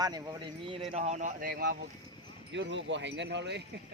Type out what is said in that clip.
นี่บ่ได้มีเลยเนาะเฮาเนาะแสดงว่าพวก YouTube บ่ให้เงินเฮาเลย